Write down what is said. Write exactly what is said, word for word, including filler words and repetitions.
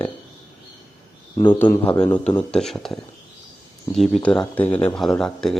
নতুনভাবে, নতুনত্বের সাথে জীবিত রাখতে গেলে, ভালো রাখতে গেলে।